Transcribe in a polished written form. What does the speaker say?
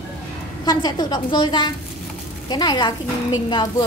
Khăn sẽ tự động rơi ra. Cái này là khi mình vừa.